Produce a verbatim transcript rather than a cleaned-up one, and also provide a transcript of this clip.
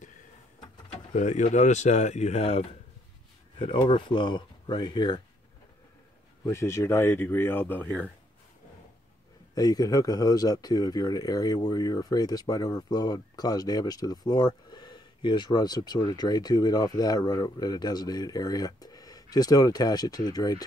But you'll notice that you have an overflow right here, which is your ninety degree elbow here. Now you can hook a hose up to if you're in an area where you're afraid this might overflow and cause damage to the floor. You just run some sort of drain tubing off of that, run it in a designated area. Just don't attach it to the drain tube.